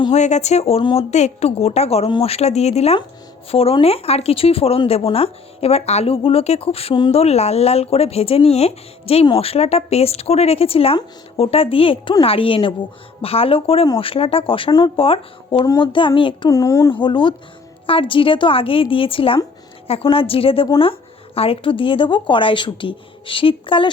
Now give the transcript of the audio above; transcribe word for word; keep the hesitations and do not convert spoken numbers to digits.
হয়ে গেছে, ওর মধ্যে একটু গোটা গরম মশলা দিয়ে দিলাম ফোড়নে, আর কিছুই ফোড়ন দেবো না। এবার আলুগুলোকে খুব সুন্দর লাল লাল করে ভেজে নিয়ে যেই মশলাটা পেস্ট করে রেখেছিলাম ওটা দিয়ে একটু নাড়িয়ে নেব। ভালো করে মশলাটা কষানোর পর ওর মধ্যে আমি একটু নুন, হলুদ আর জিরে তো আগেই দিয়েছিলাম, এখন আর জিরে দেবো না। আর একটু দিয়ে দেবো কড়াইশুঁটি। শীতকালে।